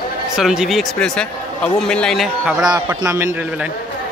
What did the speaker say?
Shramjeevi express है और वो मेन लाइन है, Howrah Patna main railway line.